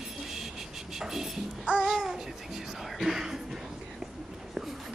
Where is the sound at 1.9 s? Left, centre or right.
Centre.